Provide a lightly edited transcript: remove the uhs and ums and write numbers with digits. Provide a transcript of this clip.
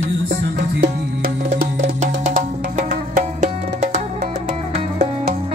O'tib.